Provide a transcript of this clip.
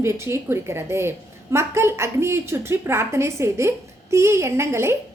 வெற்றியை குறிக்கிறது. மக்கள் அக்னியை சுற்றி பிரார்த்தனை செய்து தீய எண்ணங்களை